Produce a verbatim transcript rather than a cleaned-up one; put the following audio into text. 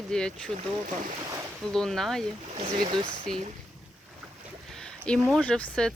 Мелодія чудова лунає звідусіль. І може все.